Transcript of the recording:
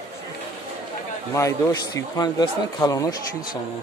Майдош 35 дастан, калонош 40 сомон.